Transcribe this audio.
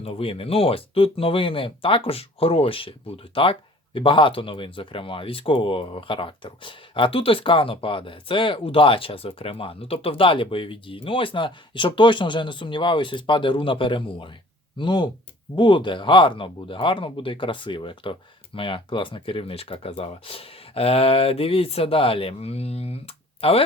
Новини. Ну ось, тут новини також хороші будуть, так? І багато новин, зокрема, військового характеру. А тут ось Кано падає. Це удача, зокрема. Ну, тобто вдалі бойові дії. Ну ось і щоб точно вже не сумнівалися, ось падає руна перемоги. Ну, буде, гарно буде і красиво, як то моя класна керівничка казала. Дивіться далі. Але